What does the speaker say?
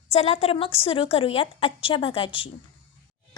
चला तर मग सुरू करूयात आजच्या भागाची.